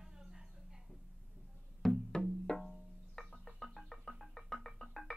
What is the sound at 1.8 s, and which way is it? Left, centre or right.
Music, centre.